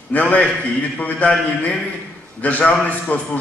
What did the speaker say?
Нелегкій і відповідальній ниві державницького.